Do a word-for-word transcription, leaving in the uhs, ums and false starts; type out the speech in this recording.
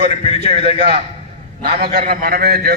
అని పిలిచే విధంగా నామకరణం మనమే.